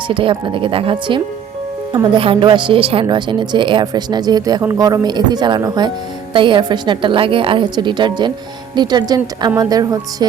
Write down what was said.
সেটাই আপনাদেরকে দেখাচ্ছি। আমাদের হ্যান্ড ওয়াশ শেষ, হ্যান্ড ওয়াশ এনেছে, এয়ার ফ্রেশনার, যেহেতু এখন গরমে এসি চালানো হয় তাই এয়ার ফ্রেশনারটা লাগে। আর হচ্ছে ডিটারজেন্ট আমাদের হচ্ছে।